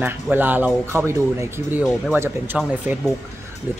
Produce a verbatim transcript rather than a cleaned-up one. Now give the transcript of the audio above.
นะเวลาเราเข้าไปดูในคลิปวิดีโอไม่ว่าจะเป็นช่องใน Facebook หรือ